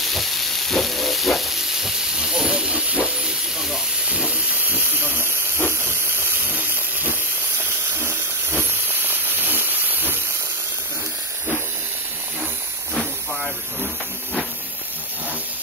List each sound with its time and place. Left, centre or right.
0.0 s steam: centre
2.4 s hiss: right
4.1 s steam: right
5.7 s hiss: right
7.9 s steam: right
8.6 s hiss: right
12.9 s hiss: centre